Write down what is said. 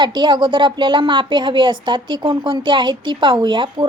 अगोदर आपल्याला मापे हवी असतात, ती कोणकोणती आहेत ती पाहूया.